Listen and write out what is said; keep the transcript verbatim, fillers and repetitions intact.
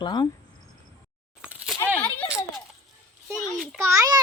சரி, காயா.